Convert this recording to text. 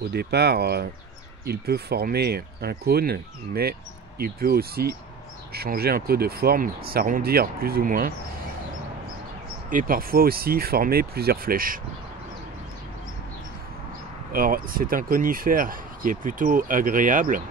Au départ, il peut former un cône, mais il peut aussi changer un peu de forme, s'arrondir plus ou moins, et parfois aussi former plusieurs flèches. Alors, c'est un conifère qui est plutôt agréable.